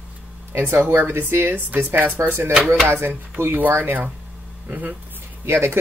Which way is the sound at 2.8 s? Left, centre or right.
Right.